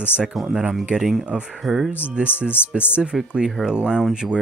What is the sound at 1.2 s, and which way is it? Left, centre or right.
Speech, right.